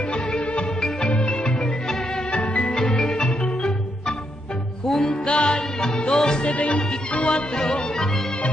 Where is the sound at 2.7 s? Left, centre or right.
Left.